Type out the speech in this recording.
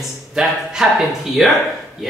That happened here.